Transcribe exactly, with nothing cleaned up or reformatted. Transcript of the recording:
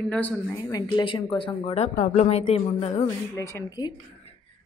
Windows ఉన్నాయి ventilation కోసం కూడా, ప్రాబ్లం అయితే ఏమి ఉండదు వెంటిలేషన్కి.